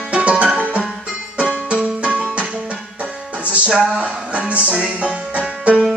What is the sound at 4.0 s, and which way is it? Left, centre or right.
Music, right.